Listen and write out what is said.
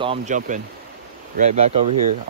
Saw him jumping right back over here.